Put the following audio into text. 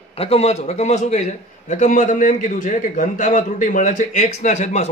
રકમ વાંચો. રકમમાં શું કહે છે? રકમમાં તમને એમ કીધું છે કે ઘનતામાં ત્રુટિ મળે છે એક્સ ના છેદમાં.